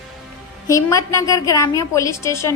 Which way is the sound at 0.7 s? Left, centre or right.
Centre.